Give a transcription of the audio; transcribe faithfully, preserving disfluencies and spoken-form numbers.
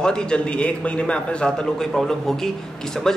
बहुत ही जल्दी एक महीने में आप में ज़्यादा लोगों को प्रॉब्लम होगी कि समझ।